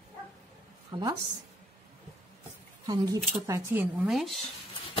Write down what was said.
خلاص، هنجيب قطعتين قماش.